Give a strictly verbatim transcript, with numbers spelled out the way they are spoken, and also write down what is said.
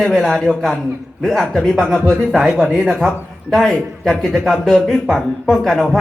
เวลาเดียวกัน หรืออาจจะมีบางอำเภอที่สายกว่านี้นะครับ ได้จัดกิจกรรมเดินวิ่งปั่นป้องกันอัมพาต